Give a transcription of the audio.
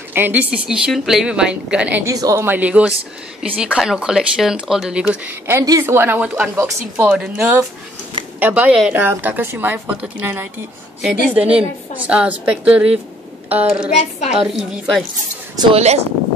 And this is Ishun playing with my gun, and this is all my Legos. You see, kind of collections, all the Legos. And this is the one I want to unboxing for, the Nerf. I buy at Takashimaya for $39.90. And this is the name, Spectre Rev REV5. So let's.